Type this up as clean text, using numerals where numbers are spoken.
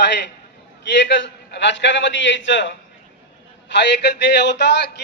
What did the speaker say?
आहे की एकच राजकारणामध्ये यायचं हा एकच ध्येय होता की.